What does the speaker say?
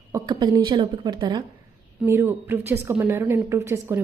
ఒక్క 10 నిమిషాలు ఓపిక పడతారా? మీరు ప్రూవ్ చేసుకోమన్నారు, నేను ప్రూవ్ చేసుకొని.